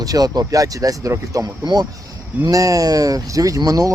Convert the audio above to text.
Отримала то 5 чи 10 років тому. Тому не живіть в минулому.